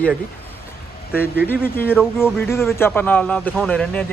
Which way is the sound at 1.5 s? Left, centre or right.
Centre.